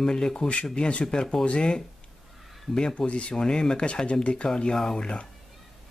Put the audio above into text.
Les couches bien superposées, bien positionnées، ما كاش حاجة مديكاليا ولا.